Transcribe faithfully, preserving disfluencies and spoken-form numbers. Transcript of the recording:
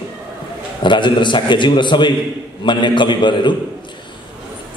राजेन्द्र शाक्यज्यू र सबै मान्य कविवरहरू।